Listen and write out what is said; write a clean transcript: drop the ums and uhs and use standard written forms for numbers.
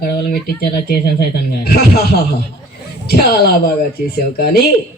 గొడవలు పెట్టించేలా చేశాను సైతాన్ గారు. చాలా బాగా చేసావు. కానీ